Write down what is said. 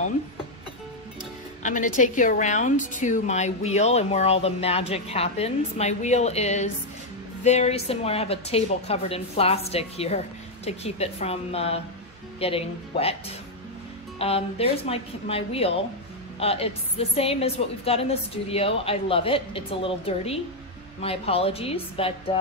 I'm going to take you around to my wheel and where all the magic happens. My wheel is very similar. I have a table covered in plastic here to keep it from getting wet. There's my wheel. It's the same as what we've got in the studio. I love it. It's a little dirty. My apologies, but